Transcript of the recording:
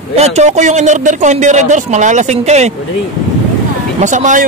Eh, choco yung in-order ko, hindi Red Horse. Malalasing ka eh. Masama yun.